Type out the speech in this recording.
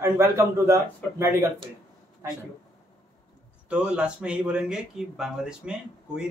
And welcome to the medical field. Thank you. तो last में यही बोलेंगे कि बांग्लादेश में कोई।